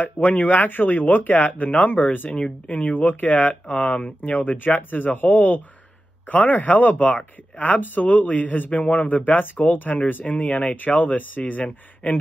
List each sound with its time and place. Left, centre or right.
0.0 s a man's voice: left
3.7 s speech: left
4.4 s a man's voice: left